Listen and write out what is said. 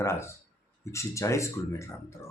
आज 140 किलोमीटर अंतरावर.